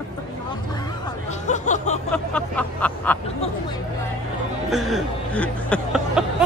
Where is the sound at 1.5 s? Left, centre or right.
Left.